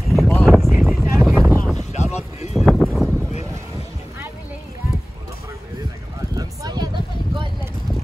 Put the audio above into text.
عامل إيه يعني؟ مية دخلت جوه.